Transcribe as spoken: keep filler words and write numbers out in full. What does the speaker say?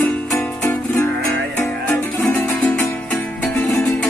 Ay, ay, ay.